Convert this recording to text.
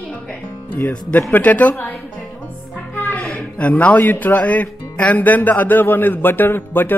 Okay. Yes, that potato. Fried potatoes. And now you try, and then the other one is butter.